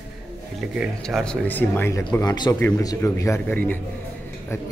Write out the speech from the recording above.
એટલે કે 480 માઇલ, લગભગ 800 કિલોમીટર જેટલો વિહાર કરીને.